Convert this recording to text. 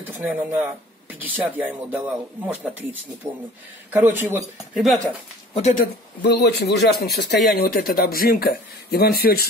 Наверное, на 50 я ему давал, может, на 30, не помню. Короче, вот, ребята, вот этот был очень в ужасном состоянии, вот эта обжимка. Иван Федорович.